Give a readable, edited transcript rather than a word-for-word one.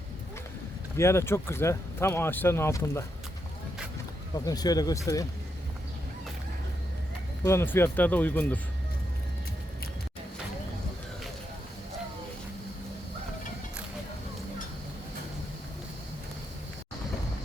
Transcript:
Yer de çok güzel. Tam ağaçların altında. Bakın şöyle göstereyim. Buranın fiyatları da uygundur.